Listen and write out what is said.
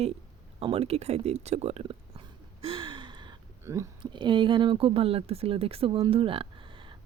আমার কি খাইতে ইচ্ছে করে না। এইখানে আমার খুব ভালো লাগতেছিল, দেখছো বন্ধুরা।